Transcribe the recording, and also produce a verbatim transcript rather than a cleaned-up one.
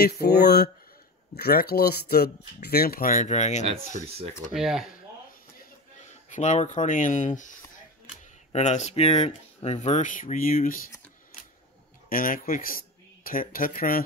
Four Draculus the Vampire Dragon. That's pretty sick looking. Yeah. Flower Cardian, Red Eye Spirit, Reverse Reuse, and a quick Tetra.